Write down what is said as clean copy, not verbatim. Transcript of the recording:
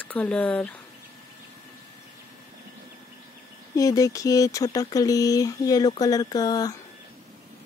Colour. ये देखिए छोटा कली येलो कलर का।